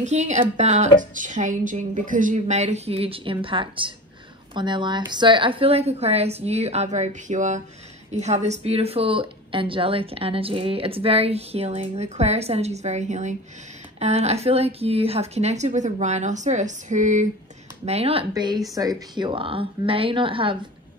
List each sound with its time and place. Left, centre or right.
0.0 s a woman's voice: right